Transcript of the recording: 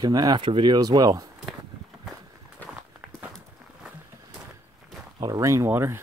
In the after video as well. A lot of rainwater.